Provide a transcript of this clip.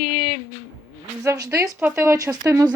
завжди сплатила частину.